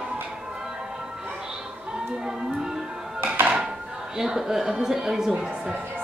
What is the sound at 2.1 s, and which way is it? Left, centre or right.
Music, centre.